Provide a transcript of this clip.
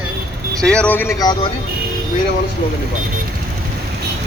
క్షయ రోగిని కాదు అని వేరే వాళ్ళు స్లోగన్ ఇవ్వాలి.